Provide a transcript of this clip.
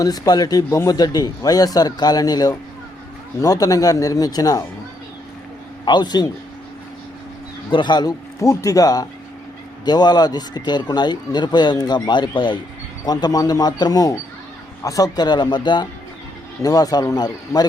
Municipality బొమ్మదొడ్డి YSR కాలనీలో నూతనంగా నిర్మించిన హౌసింగ్ గృహాలు పూర్తిగా దివాలా దిశకు చేరుకున్నాయి, నిరుపయోగంగా మారిపోయాయి. కొంతమంది మాత్రము అసౌకర్యాల మధ్య నివాసాలు ఉన్నారు. మరి.